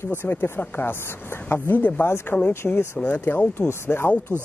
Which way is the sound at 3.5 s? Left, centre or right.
Left.